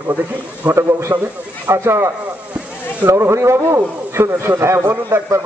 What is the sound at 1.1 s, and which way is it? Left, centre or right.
Speech, right.